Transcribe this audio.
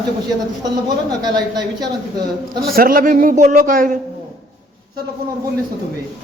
आमच्यापाशी येतात, त्यांना बोला ना, काय लाईट नाही विचारा ना तिथं त्यांना. सरला मी बोललो काय? सरला फोनवर बोललेच ना तुम्ही.